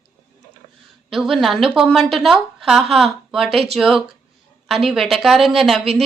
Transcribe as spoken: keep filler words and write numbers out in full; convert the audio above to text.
నువ్వు నన్ను పొమ్మంటున్నావు? హాహా, what a joke అని వెటకారంగా నవ్వింది.